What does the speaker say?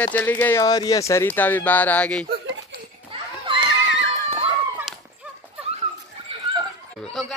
चली गई और ये सरिता भी बाहर आ गई। तो।